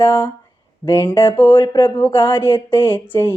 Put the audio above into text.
വേണ്ട പോൽ പ്രഭുകാര്യത്തെ.